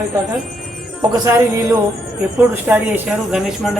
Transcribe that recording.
ఒకసారి వీళ్ళు ఎప్పుడు స్టార్ట్ చేశారు గణేష్ మండలి?